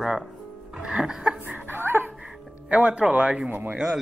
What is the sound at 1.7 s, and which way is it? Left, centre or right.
Dog, right.